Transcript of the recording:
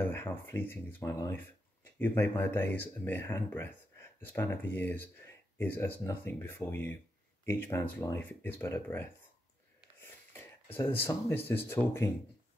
How fleeting is my life. You've made my days a mere handbreadth. The span of years is as nothing before you. Each man's life is but a breath. So the psalmist is talking